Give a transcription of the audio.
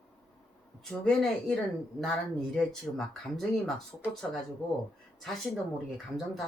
주변에 일어나는 일에 지금 막 감정이 막 솟구쳐 가지고 자신도 모르게 감정.